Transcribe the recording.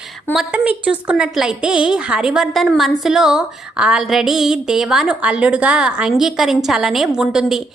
మొత్తం మీరు చూసుకున్నట్లయితే హరివర్ధన్ మనసులో ఆల్రెడీ దేవాను అల్లుడుగా అంగీకరించాలనే ఉంటుంది.